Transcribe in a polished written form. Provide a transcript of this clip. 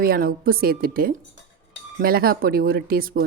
தேவையான உப்பு சேர்த்துட்டு மிளகாய் பொடி 1 டீஸ்பூன்.